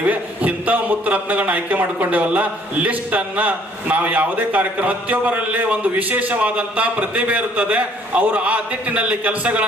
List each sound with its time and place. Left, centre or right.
0.1 s a man's voice: right